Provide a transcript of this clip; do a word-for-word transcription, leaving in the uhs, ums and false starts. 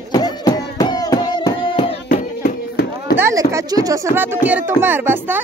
Dale, cachucho, hace rato quiere tomar, basta.